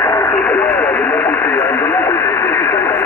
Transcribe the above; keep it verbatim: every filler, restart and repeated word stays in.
trente-trois, là, de mon côté. Hein. De mon côté, c'est du cinquante.